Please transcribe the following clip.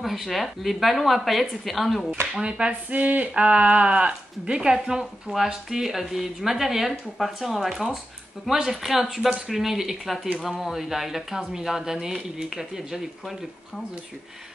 Pas cher. Les ballons à paillettes, c'était 1 euro. On est passé à Decathlon pour acheter du matériel pour partir en vacances. Donc moi j'ai repris un tuba parce que le mien il est éclaté, vraiment, il a 15 milliards d'années, il est éclaté, il y a déjà des poils de prince dessus.